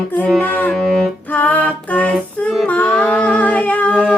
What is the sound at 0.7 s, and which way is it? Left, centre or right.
Music, centre.